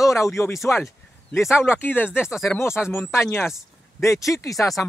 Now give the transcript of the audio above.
Audiovisual. Les hablo aquí desde estas hermosas montañas de Chíquiza, San